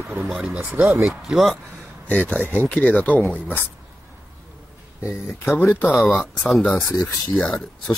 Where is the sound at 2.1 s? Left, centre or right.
Left.